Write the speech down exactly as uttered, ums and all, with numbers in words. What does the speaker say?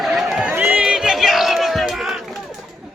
এইটা কি আলামত রে মা?